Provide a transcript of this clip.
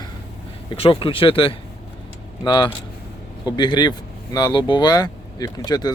Якщо включити на обігрів на лобове і включити.